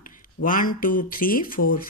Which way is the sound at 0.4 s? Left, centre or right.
Left.